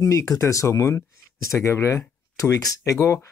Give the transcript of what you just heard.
ቅድሚ 2 ሰሙን ዝተገብረ፣ 2 weeks ago.